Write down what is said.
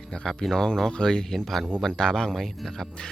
นะครับ พี่น้องเนาะเคยเห็นผ่านหูบันตาบ้างไหมนะครับ